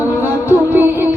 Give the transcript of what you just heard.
তুমি।